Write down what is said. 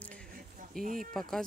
И показываю.